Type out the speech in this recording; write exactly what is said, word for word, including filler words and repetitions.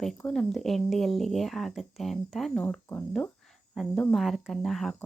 ಬೇಕು, ನಮ್ಮದು ಎಂಡ್ ಎಲ್ಲಿಗೆ ಆಗುತ್ತೆ ಅಂತ ನೋಡಿಕೊಂಡು ಒಂದು ಮಾರ್ಕನ್ನು ಹಾಕೊ.